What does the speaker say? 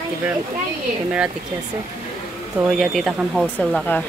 Camera dikhi ase. To yate takhan wholesale laga.